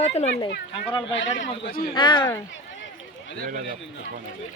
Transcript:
ఉన్నాయి.